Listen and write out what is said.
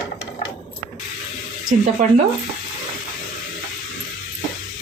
చింతపండు.